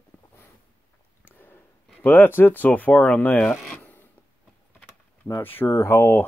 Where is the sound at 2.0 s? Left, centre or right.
Left.